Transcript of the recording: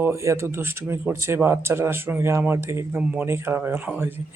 এত দুষ্টুমি করছে বাচ্চাটার সঙ্গে, আমার দেখে একদম মনই খারাপ হয়ে গেল।